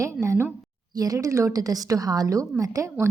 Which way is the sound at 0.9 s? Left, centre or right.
Right.